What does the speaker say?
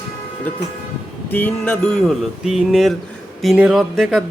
এটা তো 3 না 2 হলো, তিনের অর্ধেক আর।